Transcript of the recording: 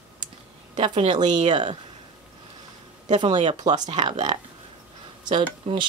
Definitely a plus to have that. So I'm going to